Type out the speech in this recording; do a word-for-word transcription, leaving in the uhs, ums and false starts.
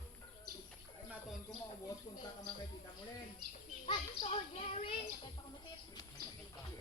Ay, maton ko maubos kung sa kamang kay Tita Muling. Ato, Jerry.